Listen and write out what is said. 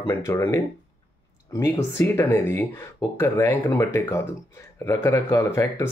చూడండి, మీకు సీట్ అనేది ఒక్క ర్యాంక్ని బట్టే కాదు, రకరకాల ఫ్యాక్టర్స్.